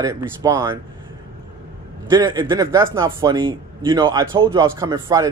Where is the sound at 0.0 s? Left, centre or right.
Centre.